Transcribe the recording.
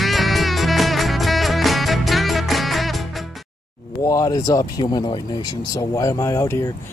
What is up, Humanoid Nation? So why am I out here?